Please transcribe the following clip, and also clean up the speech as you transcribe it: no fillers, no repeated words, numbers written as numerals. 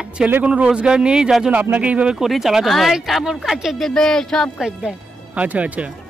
ছেলে কোনো রোজগার নেই, যার জন্য আপনাকে এইভাবে করেই চালাতে হয়। কাপড় কাচে দেবে, সব করে দেয়। আচ্ছা আচ্ছা।